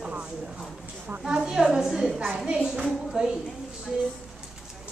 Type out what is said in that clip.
吃哈。那第二个是奶类食物不可以吃。